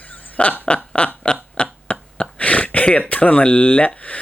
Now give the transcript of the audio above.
എത്ര നല്ല